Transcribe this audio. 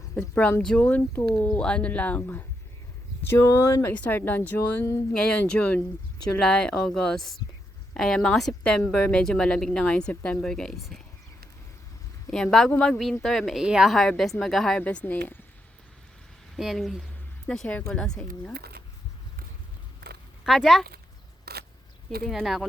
From June to ano lang. June, mag-start ng June. Ngayon June, July, August. Ayan, mga September, medyo malamig na ngayon September, guys. Ayan, bago mag-winter, i-harvest, mag-harvest na yan. Ayan, na-share ko lang sa inyo. Kaja! Titingnan na ako.